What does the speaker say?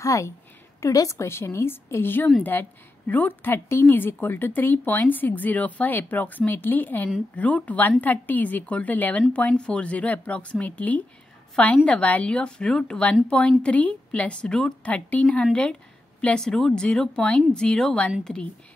Hi, today's question is, assume that root 13 is equal to 3.605 approximately and root 130 is equal to 11.40 approximately. Find the value of root 1.3 plus root 1300 plus root 0.013.